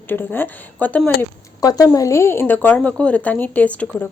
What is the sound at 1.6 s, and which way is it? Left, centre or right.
Speech, left.